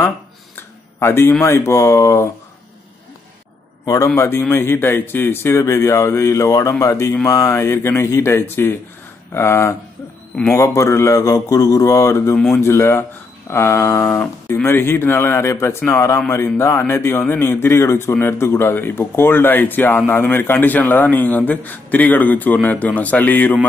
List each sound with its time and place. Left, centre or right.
0.6 s a sound: left
1.4 s speech: left
3.8 s a man's voice: left
4.2 s a man's voice: left